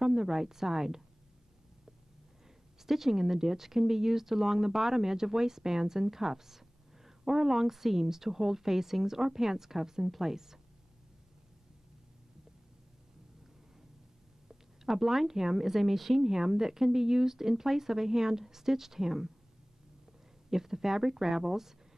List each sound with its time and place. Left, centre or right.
0.0 s a woman's voice: centre
2.9 s a woman's voice: centre
14.9 s a woman's voice: centre
20.4 s a woman's voice: centre